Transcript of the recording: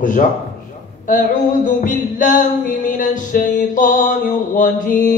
أعوذ بالله من الشيطان الرجيم.